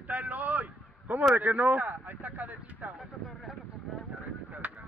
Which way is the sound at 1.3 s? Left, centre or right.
Right.